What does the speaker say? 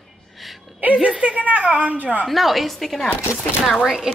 Is it sticking out or I'm drunk? No, it's sticking out. It's sticking out right.